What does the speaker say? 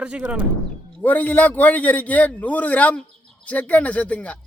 1 kilo கோழிக்கறிக்கு 100 gram செக்கெண்ணெய் சேர்த்துங்க.